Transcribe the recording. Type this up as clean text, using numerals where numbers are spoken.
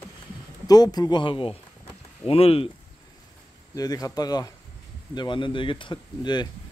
또 불구하고 오늘 이제 어디 갔다가 이제 왔는데 이게 이제.